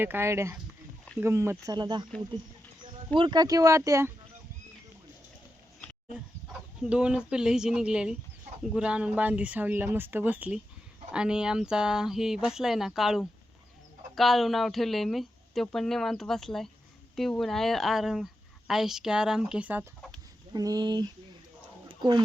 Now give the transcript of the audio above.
एक आयडिया गंमत चला दाखवते. उरका किंवा त्या दोनच पिल्लं हिची निघलेली. गुरं आणून बांधली सावलीला, मस्त बसली. आणि आमचा ही बसलाय ना काळू, काळू नाव ठेवलंय मी, तो पण निवांत बसलाय पिऊन आराम आयुष के आराम के साथ. आणि कोंब.